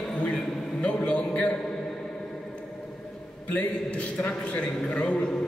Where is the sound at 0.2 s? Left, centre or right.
Left.